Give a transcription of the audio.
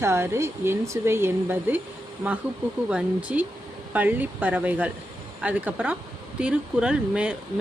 என் சுவை என்பது, மகுபுகு வஞ்சி, பள்ளிப்பறவைகள். அதுக்கப்புறம் திருக்குறள்.